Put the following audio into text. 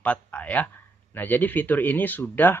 4A ya. Nah, jadi fitur ini sudah